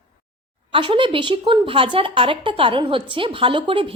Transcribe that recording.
আসলে বেশিক্ষণ ভাজার আরেকটা কারণ হচ্ছে ভালো করে।